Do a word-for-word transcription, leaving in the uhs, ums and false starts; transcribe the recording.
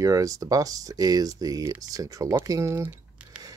Euros the bust is the central locking.